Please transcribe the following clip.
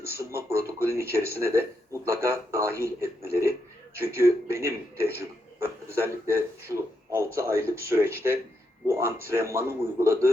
Isınma protokolünün içerisine de mutlaka dahil etmeleri. Çünkü benim tecrübem özellikle şu 6 aylık süreçte bu antrenmanı uyguladığım